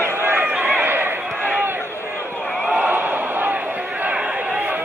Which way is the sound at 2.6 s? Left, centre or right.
Right.